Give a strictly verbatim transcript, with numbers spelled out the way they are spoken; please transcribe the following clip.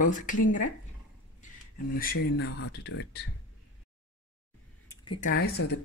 Both cling wrap. I'm going to show you now how to do it. Okay guys, so the